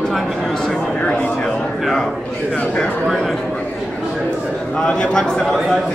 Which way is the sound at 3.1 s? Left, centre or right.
Centre.